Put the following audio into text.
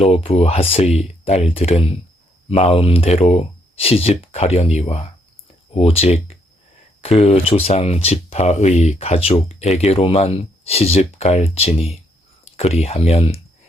셀로브핫의 딸들은 마음대로 시집가려니와 오직 그 조상 지파의 가족에게로만 시집갈지니 그리하면